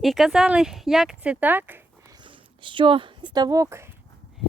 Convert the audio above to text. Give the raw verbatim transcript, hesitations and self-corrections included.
І казали, як це так, що ставок.